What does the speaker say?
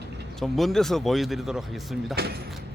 좀 먼 데서 보여드리도록 하겠습니다.